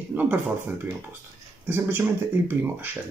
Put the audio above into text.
Non per forza nel primo posto, è semplicemente il primo a scegliere.